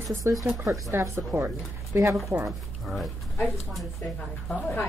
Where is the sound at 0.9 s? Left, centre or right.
Right.